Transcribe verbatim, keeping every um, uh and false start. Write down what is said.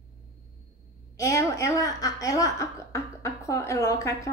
Ela, ela, ela, a, a, a, ela,